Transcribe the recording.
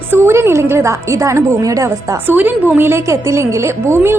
സൂര്യൻ ഇല്ലെങ്കിൽ ഇതാണ് ഭൂമിയുടെ അവസ്ഥ. സൂര്യൻ ഭൂമിയിലേക്ക് എത്തില്ലെങ്കിൽ ഭൂമിയിൽ